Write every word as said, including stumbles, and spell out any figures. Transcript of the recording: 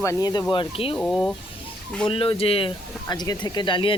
বানিয়ে দেবো আর কি। ও বললো যে আজকে থেকে ডালিয়া।